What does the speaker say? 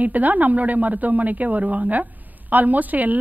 தான் நம்மளுடைய மருத்துவமனைக்கே வருவாங்க. ஆல்மோஸ்ட்.